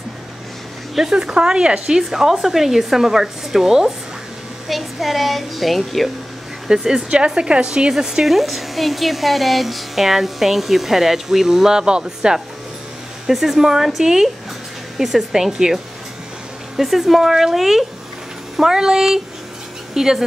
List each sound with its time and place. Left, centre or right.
1.1 s speech: right; by 6.1 s centre
6.7 s speech: centre
7.9 s speech: centre
8.3 s speech: centre
13.3 s speech: centre